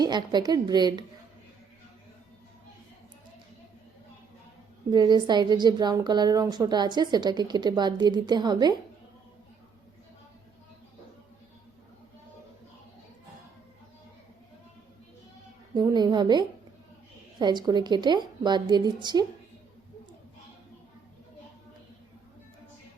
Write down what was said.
এক packet bread. ব্রেডের সাইডে যে ব্রাউন কালারের অংশটা আছে সেটাকে কেটে বাদ দিয়ে দিতে হবে। দেখুন, এইভাবে সাইজ করে কেটে বাদ দিয়ে দিচ্ছি।